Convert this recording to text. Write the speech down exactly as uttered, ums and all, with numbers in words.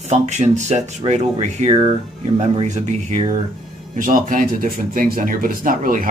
Function sets right over here. Your memories will be here. There's all kinds of different things on here, but it's not really hard.